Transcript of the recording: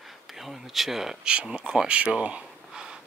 Behind the church, I'm not quite sure.